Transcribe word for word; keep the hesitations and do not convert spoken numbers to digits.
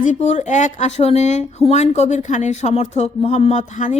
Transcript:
গাজীপুর এক আসনে হুমায়ুন কবির খানের সমর্থক মোহাম্মদ হানিফ।